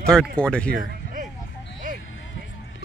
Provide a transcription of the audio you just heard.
Third quarter here.